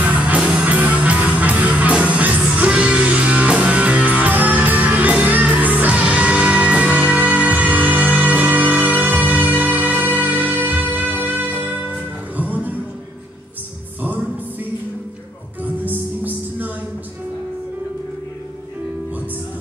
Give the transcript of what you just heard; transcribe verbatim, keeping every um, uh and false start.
This street is driving me insane. Corner of some foreign field, a gunner sleeps tonight. What's